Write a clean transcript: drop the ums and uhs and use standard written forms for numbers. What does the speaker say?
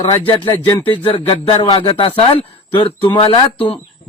राज्यातल्या जनतेत जर गद्दार वागत असाल तर तुम्हाला.